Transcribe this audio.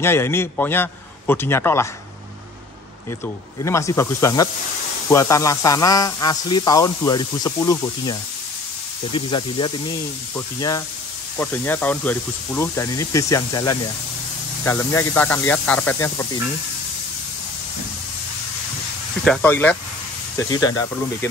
Ya ini pokoknya bodinya tok lah. Itu. Ini masih bagus banget. Buatan Laksana asli tahun 2010 bodinya. Jadi bisa dilihat ini bodinya kodenya tahun 2010 dan ini bis yang jalan ya. Dalamnya kita akan lihat karpetnya seperti ini. Sudah toilet, jadi udah nggak perlu bikin.